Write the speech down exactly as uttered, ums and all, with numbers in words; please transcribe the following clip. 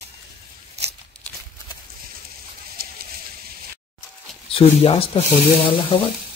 सूर्यास्त होने वाला हवय।